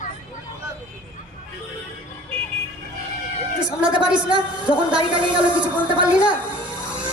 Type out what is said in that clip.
একটু সামলাতে পারিস না? যখন গাড়িটা নিয়ে গেল কিছু বলতে পারলি না?